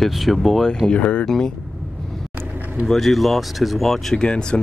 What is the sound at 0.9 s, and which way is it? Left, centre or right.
Speech, left.